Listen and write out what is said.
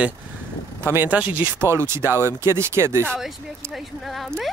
Pamiętasz? I gdzieś w polu ci dałem. Kiedyś, kiedyś. Dałeś mi, jak jechaliśmy na lamy?